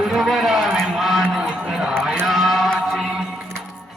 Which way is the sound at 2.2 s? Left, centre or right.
Centre.